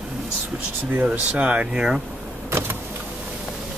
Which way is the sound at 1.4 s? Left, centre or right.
Right.